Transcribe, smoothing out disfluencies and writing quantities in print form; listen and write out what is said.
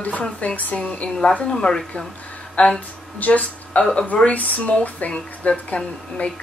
Different things in Latin America, and just a very small thing that can make.